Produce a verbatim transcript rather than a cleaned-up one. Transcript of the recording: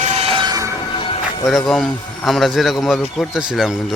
ওইরকম আমরা যেরকমভাবে করতেছিলাম কিন্তু।